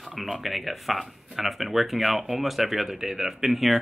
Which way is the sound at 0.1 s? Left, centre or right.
Centre.